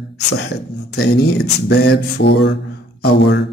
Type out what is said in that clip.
صحتنا. تاني، it's bad for our.